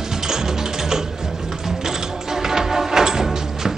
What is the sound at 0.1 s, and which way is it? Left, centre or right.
Music, centre.